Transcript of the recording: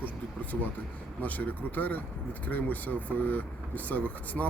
Також будуть працювати наші рекрутери. Відкриємося в місцевих ЦНАП.